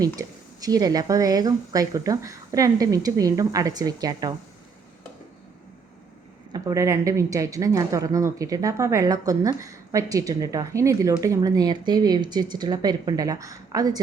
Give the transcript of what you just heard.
Minute, ചീരല്ല അപ്പോൾ വേഗം കുക്കായി കിട്ടും. ഒരു 2 മിനിറ്റ് വീണ്ടും അടച്ച് വെക്കാം കേട്ടോ. അപ്പോൾ ഇവിടെ 2 മിനിറ്റ് ആയിട്ടുണ്ട്. ഞാൻ തുറന്ന് നോക്കിയിട്ടുണ്ട്. അപ്പോൾ ആ വെള്ളമൊക്കെ ഒന്ന് വറ്റിയിട്ടുണ്ട് കേട്ടോ. ഇനി ഇതിലോട്ട് നമ്മൾ നേരത്തെ വേവിച്ച് വെച്ചിട്ടുള്ള പരിപ്പുണ്ടല്ലോ, അത്.